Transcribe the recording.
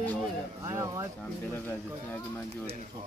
Yox, sən belə vəziyyəti həqiqi mən gördüm, çox.